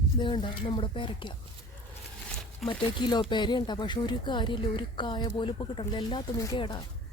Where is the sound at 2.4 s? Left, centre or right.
Centre.